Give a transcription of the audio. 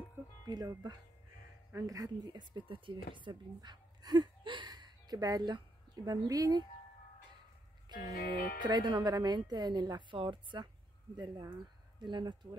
Biloba, ha grandi aspettative questa bimba. Che bello, i bambini che credono veramente nella forza della natura.